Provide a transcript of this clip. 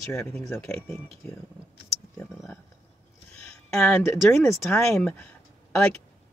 Sure everything's okay. Thank you. Feel the love. And during this time, like,